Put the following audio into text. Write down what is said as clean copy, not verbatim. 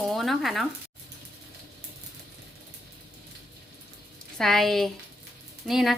เนาะค่ะเนาะ ใส่ นี่นะ